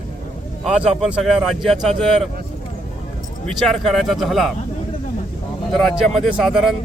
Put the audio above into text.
आज आपण सगळ्या राज्याचा जर विचार करायचा झाला तर राज्यामध्ये साधारण.